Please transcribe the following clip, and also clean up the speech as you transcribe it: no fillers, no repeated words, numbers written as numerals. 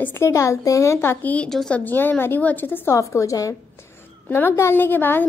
इसलिए डालते हैं ताकि जो सब्जियां हैं हमारी वो अच्छे से सॉफ्ट हो जाएं। नमक डालने के बाद।